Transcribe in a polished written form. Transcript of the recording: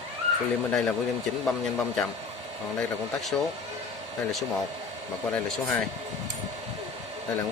Volume bên đây là volume chỉnh băm nhanh băm chậm, còn đây là công tắc số, đây là số 1 và qua đây là số 2. Đây là.